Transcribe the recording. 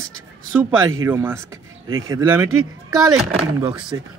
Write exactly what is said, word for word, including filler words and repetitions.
Super hero mask. রেখে দিলাম এটি কালেক্টিং বক্সে।